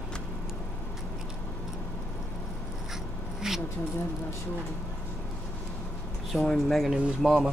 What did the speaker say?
I gotta tell Dad about shoulder. Showing Megan and his mama.